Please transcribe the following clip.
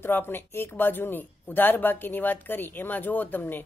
મિત્રો, આપણે એક બાજુની ઉધાર બાકીની વાત કરી, એમાં જુઓ તમને.